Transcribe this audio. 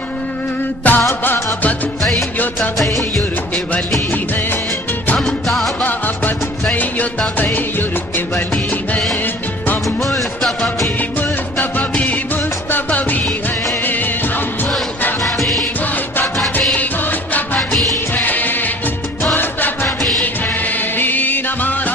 ताबा अबद सैयो तग़य्युर के वली हैं, हम ताबा अबद सैयो तग़य्युर के वली हैं, हम मुस्तफ़वी मुस्तफ़वी मुस्तफ़वी हैं, हम मुस्तफ़वी मुस्तफ़वी मुस्तफ़वी हैं, मुस्तफ़वी हैं। दीन हमारा।